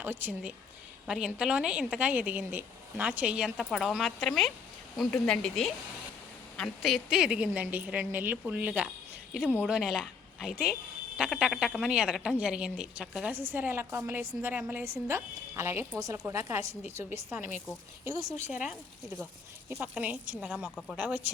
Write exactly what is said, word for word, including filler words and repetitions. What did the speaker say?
వచ్చింది. మరి ఇంతలోనే ఇంతగా ఎదిగింది. నా చెయ్యి అంత పొడవు మాత్రమే ఉంటుందండి ఇది. అంత ఎత్తు ఎదిగిందండి రెండు నెలలు ఫుల్లుగా. ఇది మూడో నెల అయితే టక టక టకమని ఎదగటం జరిగింది. చక్కగా చూసారా ఎలా కొమ్మలేసిందో రెమ్మలేసిందో. అలాగే పూసలు కూడా కాసింది, చూపిస్తాను మీకు. ఇదిగో చూసారా, ఇదిగో ఈ పక్కనే చిన్నగా మొక్క కూడా వచ్చింది.